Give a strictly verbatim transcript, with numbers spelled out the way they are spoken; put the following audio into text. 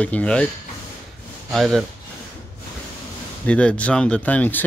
Working right. Either did I jam the timing chain?